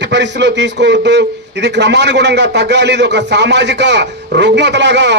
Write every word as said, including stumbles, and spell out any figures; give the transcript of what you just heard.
పరిస్థితిలో తీసుకోవద్దు. ఇది క్రమానుగుణంగా తగ్గాలి. ఇది ఒక సామాజిక రుగ్మతలాగా.